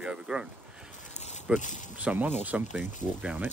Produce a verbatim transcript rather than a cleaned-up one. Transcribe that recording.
Overgrown. But someone or something walked down it.